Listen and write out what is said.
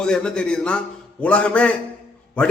என்ன தெரியுதுன்னா, உலகமே.